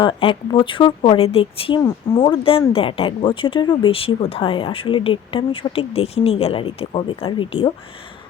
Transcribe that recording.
এক বছর পরে দেখছি, more than that, এক বছরেরও বেশি বোধ হয়। আসলে ডেটটা আমি সঠিক দেখিনি গ্যালারিতে কবেকার ভিডিও।